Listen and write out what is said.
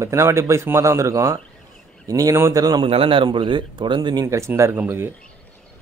எத்தனை வாட்டி போய் சும்மா தான் வந்திருக்கோம். இன்றைக்கி என்னமோ தெரியல, நம்மளுக்கு நல்ல நேரம் பொழுது தொடர்ந்து மீன் கிடச்சின்னு தான் இருக்குது நம்மளுக்கு.